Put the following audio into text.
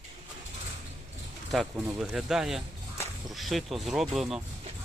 Так воно виглядає. Прошито, зроблено.